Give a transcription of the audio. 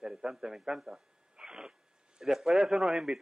Interesante, me encanta. Después de eso nos invitó.